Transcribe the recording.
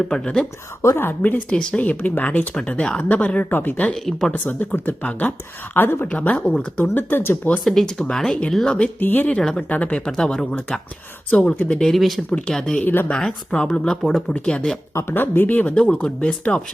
பண்ணுறது, ஒரு அட்மினிஸ்ட்ரேஷனை எப்படி மேனேஜ் பண்ணுறது, அந்த மாதிரியான டாபிக் தான் இம்பார்ட்டன்ஸ் வந்து கொடுத்துருப்பாங்க. அது மட்டும் இல்லாமல் உங்களுக்கு 95%க்கு மேலே எல்லாமே தியரி ரெலவெண்ட்டான பேப்பர் தான் வரும் உங்களுக்கு. ஸோ உங்களுக்கு இந்த டெரிவேஷன் பிடிக்காது, இல்லை மேக்ஸ் ப்ராப்ளம்லாம் போட பிடிக்காது அப்படின்னா பிபிஏ வந்து உங்களுக்கு ஒரு பெஸ்ட் ஆப்ஷன்.